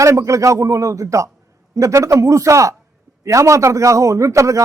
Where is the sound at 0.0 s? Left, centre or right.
Right.